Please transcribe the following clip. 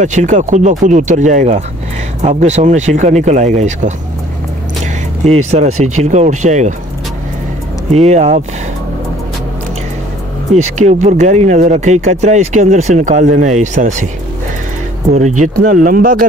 छिलका खुद ब खुद उतर जाएगा, आपके सामने छिलका निकल आएगा इसका। ये इस तरह से छिलका उठ जाएगा। ये आप इसके ऊपर गहरी नज़र रखें, कचरा इसके अंदर से निकाल देना है इस तरह से। और जितना लंबा।